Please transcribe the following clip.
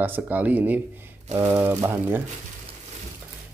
Sekali ini bahannya.